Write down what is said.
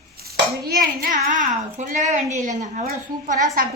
பிரியாணினா சொல்லவே வேண்டியதில்லைங்க, அவ்வளோ சூப்பராக சாப்பிட்டு.